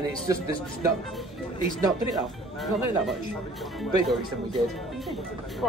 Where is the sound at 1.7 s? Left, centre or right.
Centre.